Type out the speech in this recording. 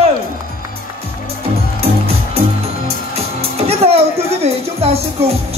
Tiếp theo thưa quý vị, chúng ta sẽ cùng.